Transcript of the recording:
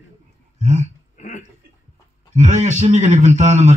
Ha? Hynrei nga shim ïa kane ka bynta namar.